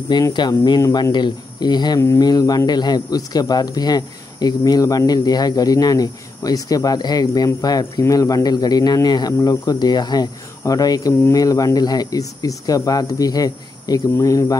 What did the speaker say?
Pen का main bundle, ये है मेल बंडल है। उसके बाद भी है एक मेल बंडल दिया है गरेना ने। और इसके बाद है vampire female bundle Garena ने हम लोग को दिया है। और एक मेल बंडल है। इसके बाद भी है एक मेल।